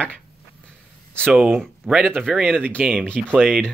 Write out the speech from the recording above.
So right at the very end of the game, he played